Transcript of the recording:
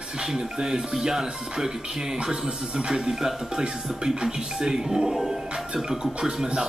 King of things. Be honest, it's Burger King. Christmas isn't really about the places, the people you see. Typical Christmas. Now.